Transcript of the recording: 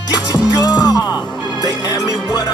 Get your girl. They ask me what.